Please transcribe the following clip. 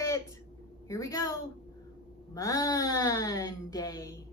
Here we go. Monday.